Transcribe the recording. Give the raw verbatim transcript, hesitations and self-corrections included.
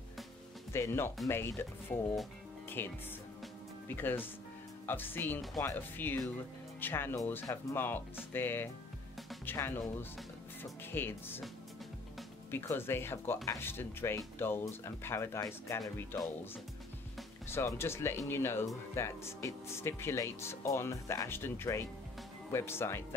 They're not made for kids, because I've seen quite a few channels have marked their channels for kids because they have got Ashton Drake dolls and Paradise Gallery dolls. So I'm just letting you know that it stipulates on the Ashton Drake website.